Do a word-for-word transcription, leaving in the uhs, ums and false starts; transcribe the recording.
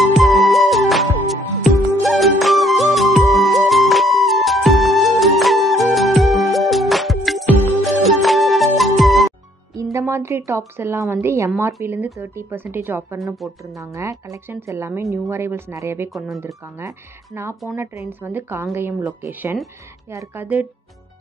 இந்த மாதிரி டாப்ஸ் எல்லாம் வந்து எம்ஆர்பிலேருந்து தேர்ட்டி பர்சன்டேஜ் ஆஃபர்னு போட்டிருந்தாங்க. கலெக்ஷன்ஸ் எல்லாமே நியூ அரைவல்ஸ் நிறையவே கொண்டு வந்திருக்காங்க. நான் போன ட்ரெண்ட்ஸ் வந்து காங்கேயம் லொக்கேஷன். யாருக்காவது.